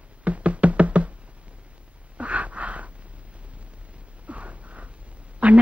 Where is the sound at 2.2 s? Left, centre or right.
Right.